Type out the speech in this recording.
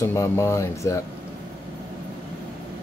In my mind that.